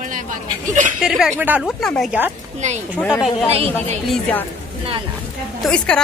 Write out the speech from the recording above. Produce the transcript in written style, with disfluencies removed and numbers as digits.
तेरे बैग में डालूं अपना बैग यार? नहीं। छोटा बैग है यार, नहीं, नहीं। प्लीज यार। ना ना। तो इसका।